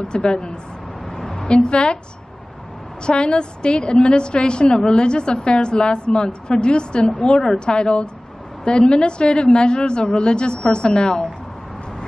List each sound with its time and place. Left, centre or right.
0.1 s a woman's voice: left
1.1 s a sound: centre
1.7 s a woman's voice: left
3.1 s a woman's voice: left